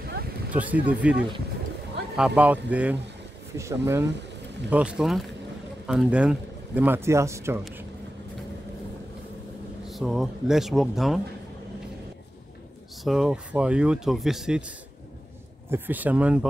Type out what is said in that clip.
To see the video about the fisherman Boston and then the Matthias Church. So let's walk down. So for you to visit the fisherman.